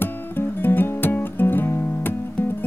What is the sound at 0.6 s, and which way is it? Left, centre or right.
Music, left.